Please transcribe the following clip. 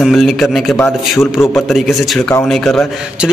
Assembly करने के बाद फ्यूल प्रॉपर तरीके से छिड़काव नहीं कर रहा है। चलिए।